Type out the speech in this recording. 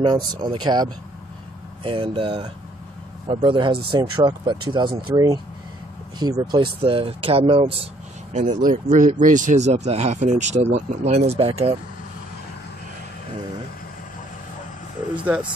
Mounts on the cab, and my brother has the same truck, but 2003. He replaced the cab mounts, and it raised his up that half an inch to line those back up. There's that.